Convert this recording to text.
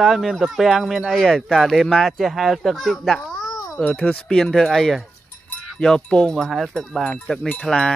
ហើយមានតពាំងមានអីហើយតាដេម៉ាចេះហែលទឹកតិចដាក់ធ្វើស្ពានធ្វើអីហើយយកពោងមកហែលទឹកបានទឹកនេះថ្លា។